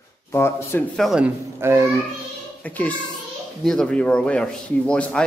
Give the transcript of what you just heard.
But St Fillan, in case neither of you were aware, he was